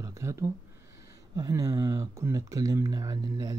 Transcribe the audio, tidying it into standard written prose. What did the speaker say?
وبركاته. إحنا كنا اتكلمنا عن.